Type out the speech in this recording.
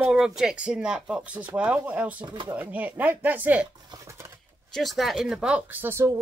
More objects in that box as well. What else have we got in here? Nope, that's it. Just that in the box. That's all.